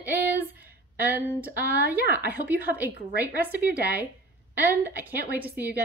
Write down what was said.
Is. And yeah, I hope you have a great rest of your day, and I can't wait to see you again.